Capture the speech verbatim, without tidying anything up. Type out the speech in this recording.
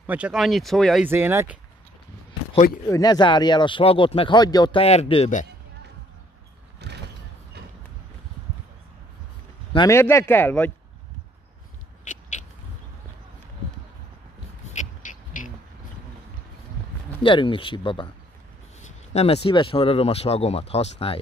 Majd csak annyit szólj a izének, hogy ne zárja el a slagot, meg hagyja ott a erdőbe. Nem érdekel, vagy? Gyerünk, Miksi babám. Nem, mert szívesen adom a slagomat, használj.